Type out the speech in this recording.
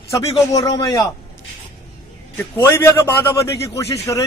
सभी को बोल रहा हूं मैं यहाँ कि कोई भी अगर बाधा बनने की कोशिश करे।